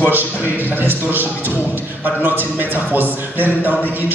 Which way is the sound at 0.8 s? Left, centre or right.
Right.